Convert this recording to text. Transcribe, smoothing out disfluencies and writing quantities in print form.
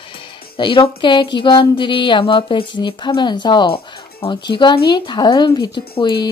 자, 이렇게 기관들이 암호화폐 진입하면서 기관이 다음 비트코인